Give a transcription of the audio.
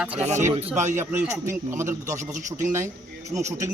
বা এই আপনার শুটিং, আমাদের 10 বছর শুটিং নাই, কোনো শুটিং।